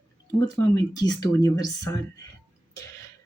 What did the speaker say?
От вам і тісто універсальне.